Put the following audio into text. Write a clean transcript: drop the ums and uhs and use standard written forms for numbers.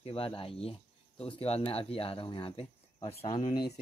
के बाद आई है, तो उसके बाद मैं अभी आ रहा हूँ यहाँ पे। और सानू ने इसे।